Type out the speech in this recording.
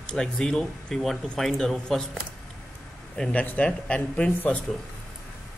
Like 0, we want to find the row first, index that, and print first row.